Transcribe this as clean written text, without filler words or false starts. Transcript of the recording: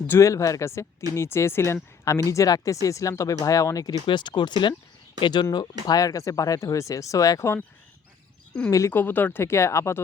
জুয়েল ভাইয়ের কাছে। তিনি চেয়েছিলেন, আমি নিজে রাখতে চেয়েছিলাম, তবে ভাইয়া অনেক রিকোয়েস্ট করছিলেন, এজন্য ভাইয়ার কাছে পাঠাতে হয়েছে। সো এখন মিলি কবুতর থেকে আপাতত।